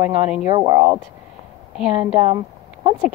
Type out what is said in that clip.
On in your world. And once again,